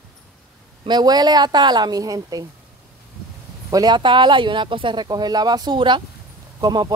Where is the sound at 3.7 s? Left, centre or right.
Right.